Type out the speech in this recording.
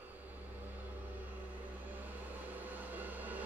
(no speech)